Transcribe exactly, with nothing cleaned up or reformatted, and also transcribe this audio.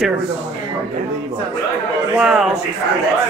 Wow.